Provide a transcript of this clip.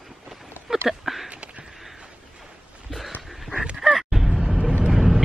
What the?